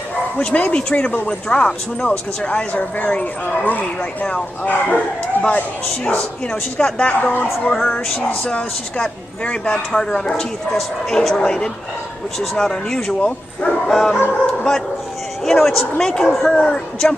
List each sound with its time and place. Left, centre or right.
0.4 s speech: left
15.4 s speech: centre